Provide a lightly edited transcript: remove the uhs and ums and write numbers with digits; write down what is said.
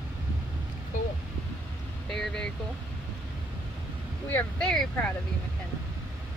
Cool. Very, very cool. We are very proud of you, McKenna.